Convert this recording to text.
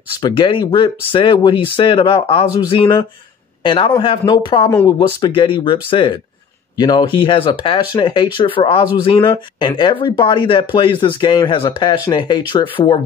Spaghetti Rip said what he said about Azucena, and I don't have no problem with what Spaghetti Rip said. You know, he has a passionate hatred for Azucena, and everybody that plays this game has a passionate hatred for